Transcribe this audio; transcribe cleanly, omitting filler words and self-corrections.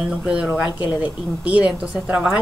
El núcleo del hogar que le impide entonces trabajar.